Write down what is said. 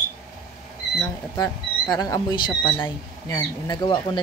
Parang amoy siya palay. Yan, nagawa ko na.